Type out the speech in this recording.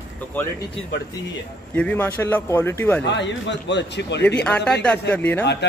तो क्वालिटी चीज बढ़ती ही है। ये भी माशाल्लाह क्वालिटी वाले। हाँ, ये भी बहुत, बहुत अच्छी क्वालिटी। ये भी 8-8 दांत कर लिए ना? 8।